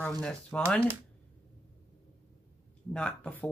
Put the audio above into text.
On this one. Not before.